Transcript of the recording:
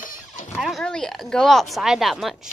I don't really go outside that much.